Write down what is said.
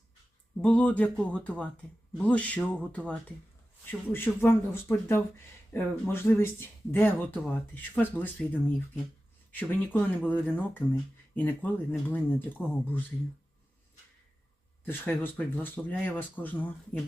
Було для кого готувати, було що готувати, щоб вам Господь дав можливість де готувати, щоб у вас були свої домівки, щоб ви ніколи не були одинокими і ніколи не були ні для кого обузою. Тож хай Господь благословляє вас кожного і